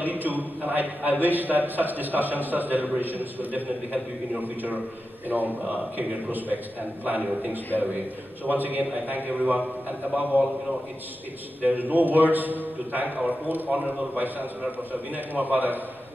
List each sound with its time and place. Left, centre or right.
0.0 s a man's voice: right
5.3 s a man's voice: right
8.5 s a man's voice: right
11.6 s a man's voice: right